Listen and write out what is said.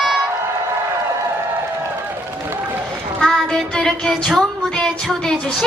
아, 네, 또 이렇게 좋은 무대에 초대해주신.